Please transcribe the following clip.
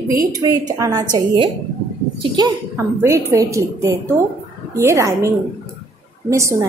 Wait wait आना चाहिए, ठीक है। हम वेट वेट लिखते हैं तो ये राइमिंग में सुना।